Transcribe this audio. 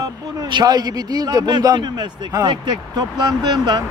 Bunu çay gibi değil de bundan bir meslek. Ha. Tek tek toplandığından.